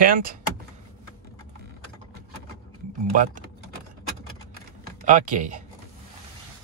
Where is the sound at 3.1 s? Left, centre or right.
Right.